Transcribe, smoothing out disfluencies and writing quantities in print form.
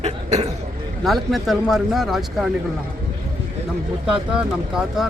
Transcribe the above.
ನಾಲ್ಕನೇ ತಲೆಮಾರಿನ ರಾಜಕಾರಣಿಗಳು ನಾವು. ನಮ್ಮ ಮುತ್ತಾತ, ನಮ್ಮ ತಾತ.